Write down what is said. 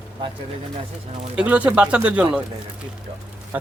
বাচ্চাদের জন্য আছে। এগুলো হচ্ছে বাচ্চাদের জন্য। টিপটপ।